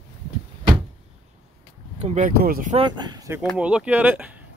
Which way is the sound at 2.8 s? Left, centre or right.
Centre.